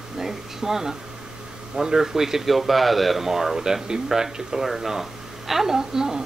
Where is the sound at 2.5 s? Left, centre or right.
Centre.